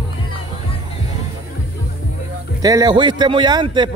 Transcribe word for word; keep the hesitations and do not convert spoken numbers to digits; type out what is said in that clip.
Te le fuiste muy antes.